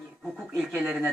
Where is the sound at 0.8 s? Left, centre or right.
Right.